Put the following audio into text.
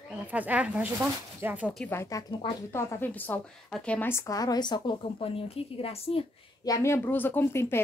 Ela faz... Ah, vai ajudar? Já falou que vai, tá aqui no quarto de Vitória, tá vendo, pessoal? Aqui é mais claro, olha só, coloquei um paninho aqui, que gracinha. E a minha blusa, como tem pé.